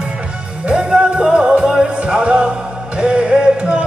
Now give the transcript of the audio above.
내가 더 널 사랑했던.